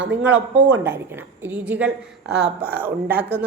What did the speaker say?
നിങ്ങളൊപ്പവും ഉണ്ടായിരിക്കണം. രുചികൾ ഉണ്ടാക്കുന്ന.